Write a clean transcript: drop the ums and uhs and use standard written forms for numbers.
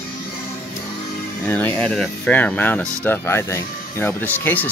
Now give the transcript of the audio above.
And I added a fair amount of stuff, I think. You know, but this case is